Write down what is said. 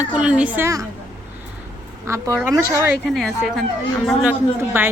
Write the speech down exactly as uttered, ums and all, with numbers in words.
কুলে নিচে। আবার আমরা সবাই এখানে আছি, এখান আমরা হলো এখন একটু বাইরে।